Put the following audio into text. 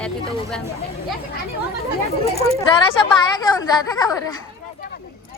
तिथं उभ्या जराशा बाया घेऊन जाते का बरं?